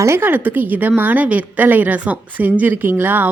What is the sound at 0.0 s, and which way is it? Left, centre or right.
A woman's voice, right.